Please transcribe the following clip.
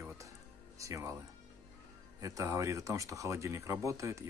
Вот символы. Это говорит о том, что холодильник работает и